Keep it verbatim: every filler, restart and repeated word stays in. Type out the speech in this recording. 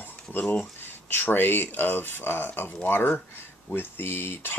Little tray of, uh, of water with the top.